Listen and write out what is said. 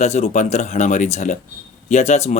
रूपांतर हाणामारीत झालं. याचाच.